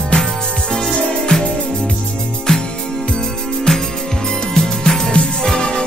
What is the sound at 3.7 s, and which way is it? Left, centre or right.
Music, left.